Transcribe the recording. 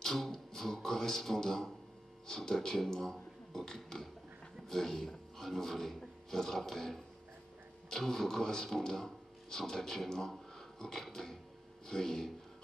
Tous vos correspondants sont actuellement occupés. Veuillez renouveler votre appel. Tous vos correspondants sont actuellement occupés. Veuillez.